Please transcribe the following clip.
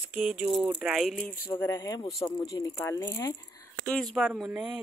इसके जो dry leaves वगैरह हैं वो सब मुझे निकालने हैं। तो इस बार मैंने